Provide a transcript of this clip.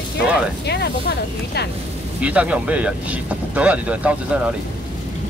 刀仔咧？今日无看到鱼蛋。鱼蛋用买啊，是刀仔伫佗？刀子在哪里？